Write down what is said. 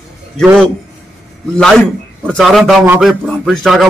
जो लाइव प्रसारण था वहां पे प्राण प्रतिष्ठा का।